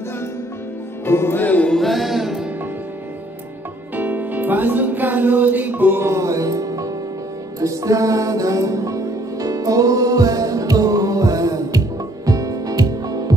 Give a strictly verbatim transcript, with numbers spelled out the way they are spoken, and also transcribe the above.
Oh, é, oh, é. Faz um calor de boi na estrada. Oh, é, oh, é.